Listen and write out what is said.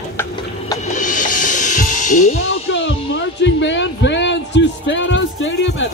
Welcome, marching band fans, to Spanos Stadium at